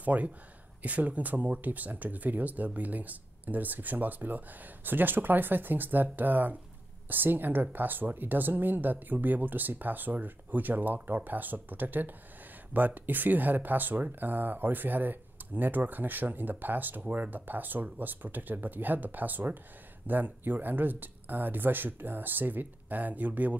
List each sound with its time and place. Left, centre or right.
0.0 s speech: right